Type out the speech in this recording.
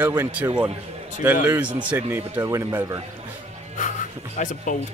They'll win 2-1. They'll lose in Sydney, but they'll win in Melbourne. That's a bold